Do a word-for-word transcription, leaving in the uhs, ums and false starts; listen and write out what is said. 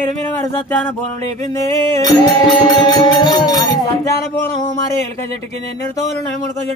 మీద మరి సత్యాన బోనం లేపింది. మరి సత్యాన బోనము మరి ఎలుక చెట్టు కింద ఎన్ని తోలు ముడక చెట్టు.